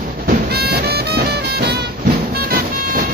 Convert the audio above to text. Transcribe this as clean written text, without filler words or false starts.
(no speech)